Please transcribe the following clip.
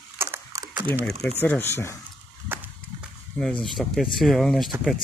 Ima i pecaroša. Ne znam šta pecaju, ali nešto pecaju.